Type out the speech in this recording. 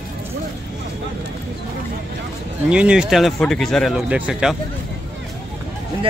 New new style में photo खिंचा रहे हैं लोग, देख सकते हैं आप।